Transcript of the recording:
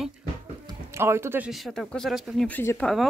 O, i tu też jest światełko, zaraz pewnie przyjdzie Paweł.